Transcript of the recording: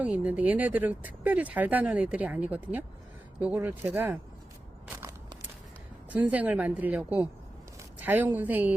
있는데 얘네들은 특별히 잘 다는 애들이 아니거든요. 요거를 제가 군생을 만들려고 자연군생이.